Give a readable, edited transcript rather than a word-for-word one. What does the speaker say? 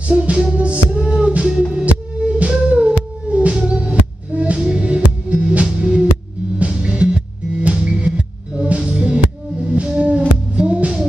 So can the sound you take away the pain? Oh, it's been coming down for.